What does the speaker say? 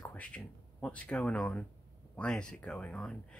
Question: what's going on? Why is it going on?